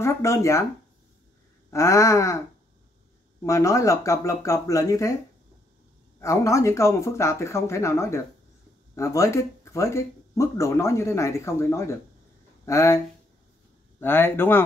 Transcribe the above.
Rất đơn giản. Mà nói lập cập lập cập là như thế. Ông nói những câu mà phức tạp thì không thể nào nói được. Với cái mức độ nói như thế này thì không thể nói được. Đây, đấy, đúng không?